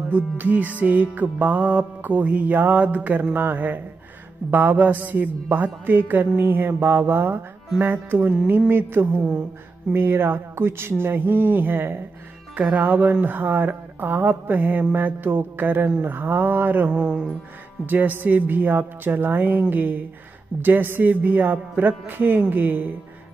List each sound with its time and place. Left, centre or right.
0.1 s music: right
4.5 s speech: right
9.9 s speech: right
17.8 s speech: right